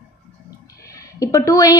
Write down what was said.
இப்போ 2ஐயும்.